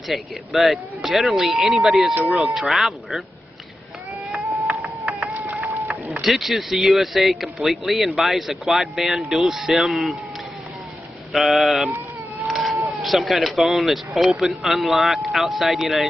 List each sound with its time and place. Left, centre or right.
0.1 s speech: centre
5.3 s a sound: right
6.2 s speech: centre
11.3 s speech: centre
12.4 s a sound: centre
13.0 s speech: centre